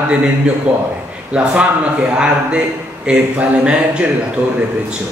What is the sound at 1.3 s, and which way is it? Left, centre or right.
Speech, centre.